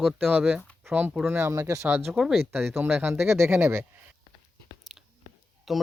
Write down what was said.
করতে হবে, ফর্ম পূরণে আপনাকে সাহায্য করবে ইত্যাদি। তোমরা এখান থেকে দেখে নেবে। তোমরা।